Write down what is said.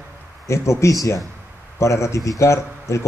Es propicia para ratificar el